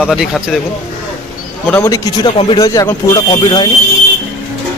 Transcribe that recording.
তাড়াতাড়ি খাচ্ছে দেখুন। মোটামুটি কিছুটা কমপ্লিট হয়েছে, এখন পুরোটা কমপ্লিট হয়নি।